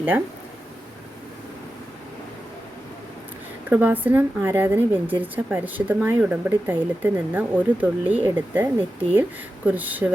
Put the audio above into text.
കൃപാസനം ആരാധന വെഞ്ചരിച്ച പരിശുദ്ധമായ ഉടമ്പടി തൈലത്തിൽ നിന്ന് ഒരു തുള്ളി എടുത്ത് നെറ്റിയിൽ കുരിശ്.